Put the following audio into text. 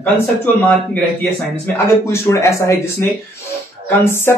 Conceptual marking रहती है science में। अगर कोई स्टूडेंट ऐसा है जिसने कंसेप्ट